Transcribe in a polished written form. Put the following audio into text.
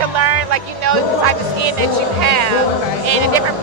To learn, like, you know, the type of skin that you have and the different.